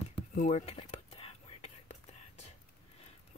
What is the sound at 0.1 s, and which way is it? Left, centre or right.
Whispering, left.